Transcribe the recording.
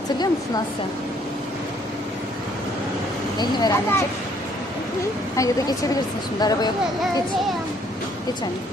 Hatırlıyor musun Asya? Elini ver anneciğim. Ha, ya da geçebilirsin şimdi, araba yok. Geç. Geç anne.